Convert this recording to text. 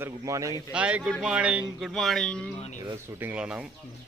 Good morning. Hi, good morning, good morning. ఈరోజు షూటింగ్లో ఉన్నాం.